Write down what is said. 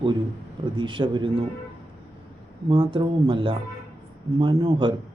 ഒരു പ്രതീക്ഷ വരുന്നു. മാത്രവുമല്ല, മനോഹർ.